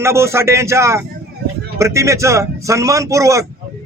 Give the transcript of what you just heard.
अण्णाभाऊ साठे यांच्या प्रतिमेचं सन्मानपूर्वक.